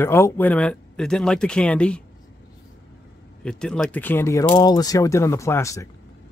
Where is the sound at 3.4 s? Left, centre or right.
Centre.